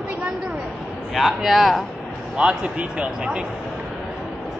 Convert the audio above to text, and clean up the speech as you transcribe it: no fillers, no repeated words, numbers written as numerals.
Something under it. Yeah. Yeah. Lots of details, I think.